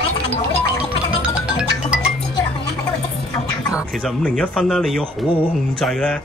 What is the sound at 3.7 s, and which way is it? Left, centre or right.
Speech, centre.